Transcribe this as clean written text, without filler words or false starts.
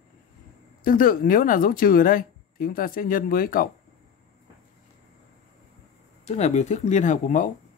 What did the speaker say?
Tương tự nếu là dấu trừ ở đây thì chúng ta sẽ nhân với cộng, tức là biểu thức liên hợp của mẫu.